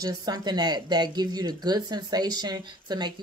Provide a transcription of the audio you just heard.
Just something that give you the good sensation to make you